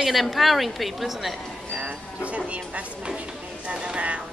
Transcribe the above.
And empowering people, isn't it? Yeah. Do you think the investment should be then around?